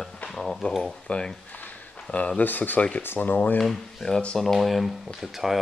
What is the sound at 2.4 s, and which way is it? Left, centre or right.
Speech, left.